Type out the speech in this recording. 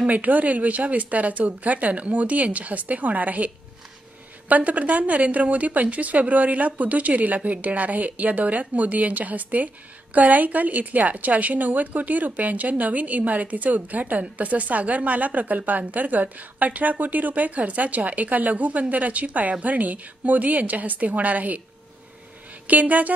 Metro रेल्वेच्या विस्ताराचं उद्घाटन मोदी यांच्या हस्ते होणार आहे. पंतप्रधान नरेंद्र मोदी 25 फेब्रुवारीला पुदुचेरीला भेट देणार आहे. या दौऱ्यात मोदी यांच्या हस्ते कराईकल इथल्या 490 कोटी रुपयांच्या नवीन इमारतीचं उद्घाटन तसंच सागरमाला प्रकल्पाअंतर्गत 18 कोटी रुपये खर्चाच्या एका लघु बंदराची पायाभरणी मोदी यांच्या हस्ते होणार आहे. केंद्राच्या.